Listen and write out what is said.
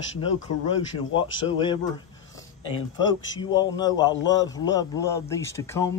No corrosion whatsoever. And folks, you all know I love, love, love these Tacoma.